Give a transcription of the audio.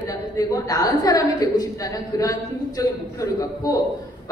되고 나은 사람이 되고 싶다는 그러한 궁극적인 목표를 갖고.